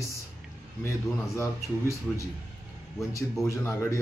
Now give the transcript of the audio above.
मे 2024 रोजी वंचित बहुजन आघाडी.